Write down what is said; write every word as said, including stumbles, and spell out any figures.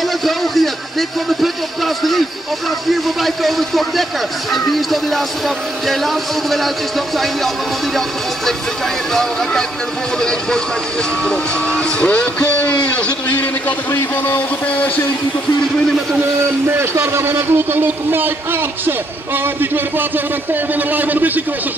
Uit België. Nick van der Put op plaats drie. Op plaats vier voorbij komen Tom Dekker. En wie is dan die laatste man die helaas over en uit is? Dat zijn die andere man die daar achtergrond ligt. We zijn we gaan kijken naar de volgende race. Boys, zijn hier rustig voorop. Oké, dan zitten we hier in de categorie van onze boys zeventien tot vierentwintig met een uh, mooie start van een Look Look Mike Aartsen. Op die tweede plaats hebben we dan Paul van der Leij van de Bicycrossers.